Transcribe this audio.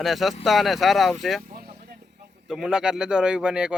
અને સસ્તા અને સારા આવશે. તો મુલાકાત લેજો રવિભાઈની એકવાર.